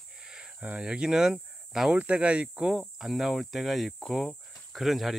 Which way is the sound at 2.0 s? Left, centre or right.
Right.